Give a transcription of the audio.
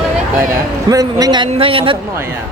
อะไรนะ ไม่งั้นถ้า เอาสักหน่อยอ่ะ